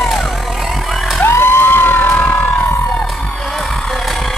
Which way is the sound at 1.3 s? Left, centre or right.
Left.